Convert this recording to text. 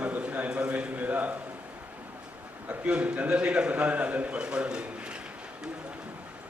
మనకు వచ్చిన ఇన్ఫర్మేషన్ మీద అక్యూజ్ చంద్రశేఖర్ ప్రసాద్ అనే అతన్ని పట్టుకోవడం జరిగింది.